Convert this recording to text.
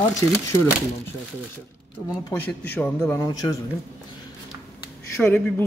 Arçelik şöyle kullanmış arkadaşlar. Bunu poşetli şu anda, ben onu çözmedim. Şöyle bir